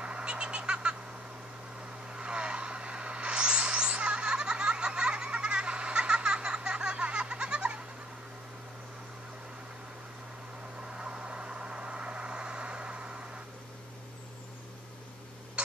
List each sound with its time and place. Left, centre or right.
0.0 s bird: right
2.0 s a sound: right
10.9 s vehicle: right